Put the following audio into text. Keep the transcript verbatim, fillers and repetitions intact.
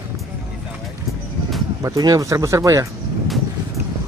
Batunya besar-besar Pak ya.